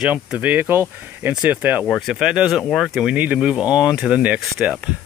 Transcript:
Jump the vehicle and see if that works. If that doesn't work, then we need to move on to the next step.